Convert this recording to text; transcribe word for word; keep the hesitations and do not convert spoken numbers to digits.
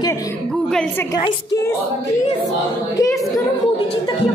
के गूगल से guys case case case करो मोदी जी तक।